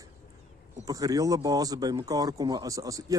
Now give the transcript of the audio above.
Op 'n gereelde basis bymekaar kom as 'n.